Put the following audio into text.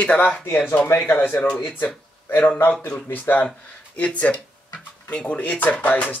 Siitä lähtien se on meikäläisen ollut itse, en ole nauttinut mistään itse, niin kuin itsepäisestä.